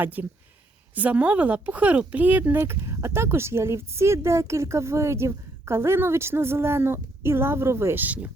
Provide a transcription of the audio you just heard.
Замовила пухироплідник, а також ялівці декілька видів, калину вічнозелену і лавровишню.